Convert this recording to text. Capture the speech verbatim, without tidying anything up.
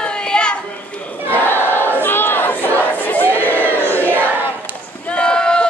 Ya. No.